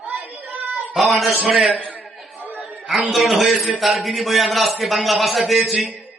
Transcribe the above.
ভবানীশ্বরে আন্দোলন হয়েছে, তার বিনিময়ে আমরা আজকে বাংলা ভাষা পেয়েছি।